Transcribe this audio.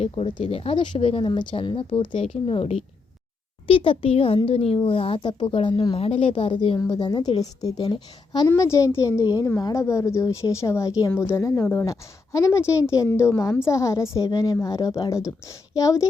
ಕೊಡುತ್ತಿದೆ. ಆದಷ್ಟು ಬೇಗ ನಮ್ಮ ಚಾನಲ್ನ ಪೂರ್ತಿಯಾಗಿ ನೋಡಿ. ತಪ್ಪಿ ತಪ್ಪಿಯೂ ಅಂದು ನೀವು ಆ ತಪ್ಪುಗಳನ್ನು ಮಾಡಲೇಬಾರದು ಎಂಬುದನ್ನು ತಿಳಿಸುತ್ತಿದ್ದೇನೆ. ಹನುಮ ಜಯಂತಿಯಂದು ಏನು ಮಾಡಬಾರದು ವಿಶೇಷವಾಗಿ ಎಂಬುದನ್ನು ನೋಡೋಣ. ಹನುಮ ಜಯಂತಿಯಂದು ಮಾಂಸಾಹಾರ ಸೇವನೆ ಮಾಡಬಾರದು. ಯಾವುದೇ.